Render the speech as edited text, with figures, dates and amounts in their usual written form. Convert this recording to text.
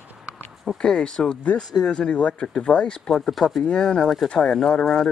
Okay, so this is an electric device. Plug the puppy in. I like to tie a knot around it.